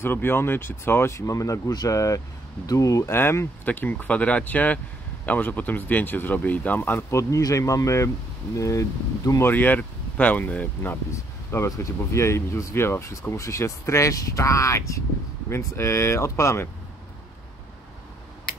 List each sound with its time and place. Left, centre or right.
0.0 s speech: left
1.1 s speech: left
3.1 s speech: left
7.1 s speech: left
9.4 s speech: left
11.1 s speech: left